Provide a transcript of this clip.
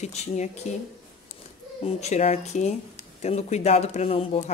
Fitinha aqui. Vamos tirar aqui, tendo cuidado para não borrar.